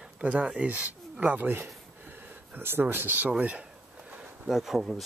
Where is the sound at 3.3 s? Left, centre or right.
Centre.